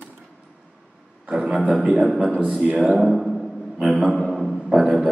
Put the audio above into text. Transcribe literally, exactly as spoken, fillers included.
Karena tabiat manusia memang pada